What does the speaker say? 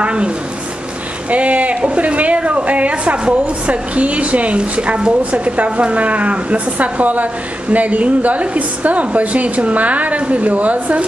Meninas? O primeiro é essa bolsa aqui, gente. A bolsa que tava nessa sacola, né, linda. Olha que estampa, gente, maravilhosa.